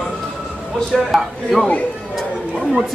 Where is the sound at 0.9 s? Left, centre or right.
Centre.